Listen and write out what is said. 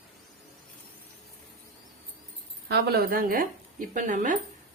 அவ்வளவுதாங்க. இப்ப நம்ம